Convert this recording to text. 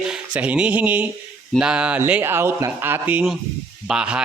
Sa hinihingi na layout ng ating bahay.